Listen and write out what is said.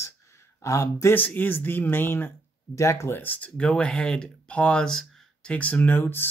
This is the main deck list. Go ahead, pause, take some notes.